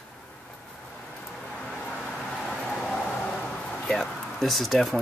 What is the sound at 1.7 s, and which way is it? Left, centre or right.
Vehicle, centre.